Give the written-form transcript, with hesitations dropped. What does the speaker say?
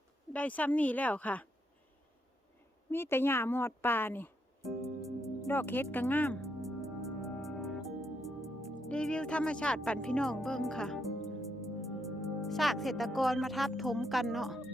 ได้ซ้ำนี่แล้วค่ะ มีแต่หญ้ามอดป่านี่ ดอกเห็ดก็งาม รีวิวธรรมชาติปันพี่น้องเบิ่งค่ะ ซากเศรษฐกรมาทับถมกันเนาะ